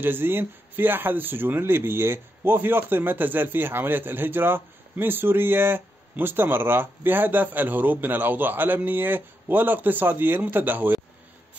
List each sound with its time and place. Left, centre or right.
0.0 s speech: right